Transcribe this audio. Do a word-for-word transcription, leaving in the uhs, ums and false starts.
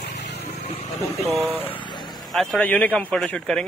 तो आज थोड़ा यूनिक हम फोटो शूट करेंगे।